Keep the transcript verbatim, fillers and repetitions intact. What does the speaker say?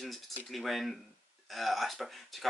Particularly when uh, I spoke took